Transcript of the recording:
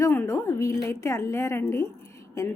ఉండవు. వీళ్ళైతే అల్లారండి. ఎంత.